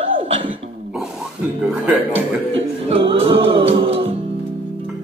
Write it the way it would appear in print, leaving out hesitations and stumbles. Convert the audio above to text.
Go crack.